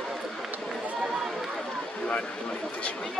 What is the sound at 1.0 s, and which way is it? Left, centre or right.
Run, centre.